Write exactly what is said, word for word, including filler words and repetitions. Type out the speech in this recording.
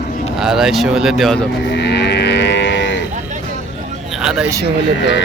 আড়াইশো হলে দেওয়া যাবে, আড়াইশো হলে দেওয়া।